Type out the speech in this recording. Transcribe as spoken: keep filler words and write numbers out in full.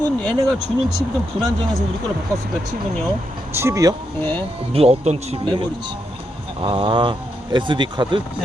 얘네가 주는 칩이 좀 불안정해서 우리 거로 바꿨을 거야, 칩은요. 칩이요? 예. 무슨 어떤 칩이에요? 메모리 칩. 아, SD 카드?